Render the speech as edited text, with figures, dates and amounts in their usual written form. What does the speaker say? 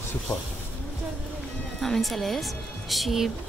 Se fac. Am înțeles. Și